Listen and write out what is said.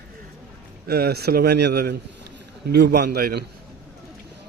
Slovenya'daydım. Ljubljana'daydım.